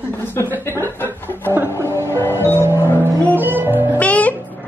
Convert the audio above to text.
Beep.